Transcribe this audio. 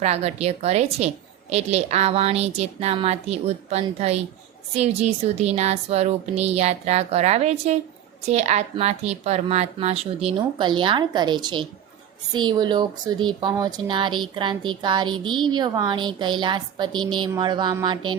પ્રાગટ્ય કરે છે. એટલે આ વાણી ચેતનામાંથી ઉત્પન્ન થઈ શિવજી સુધીના સ્વરૂપની યાત્રા કરાવે છે, જે આત્માથી પરમાત્મા સુધીનું કલ્યાણ કરે છે. શિવલોક સુધી પહોંચનારી ક્રાંતિકારી દિવ્ય વાણી કૈલાસપતિને મળવા માટે.